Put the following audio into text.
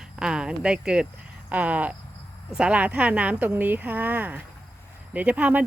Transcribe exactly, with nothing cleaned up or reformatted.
อ่าได้เกิดอ่า ศาลาท่าน้ำตรงนี้ค่ะ เดี๋ยวจะพามา